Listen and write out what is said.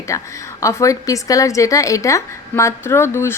এটা off white piece colour যেটা, এটা মাত্র।